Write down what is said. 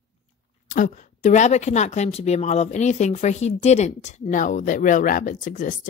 Oh, the rabbit could not claim to be a model of anything, for he didn't know that real rabbits existed.